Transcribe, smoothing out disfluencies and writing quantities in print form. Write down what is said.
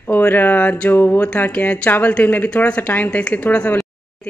और जो वो था क्या चावल थे उनमें भी थोड़ा सा टाइम था, इसलिए थोड़ा सा।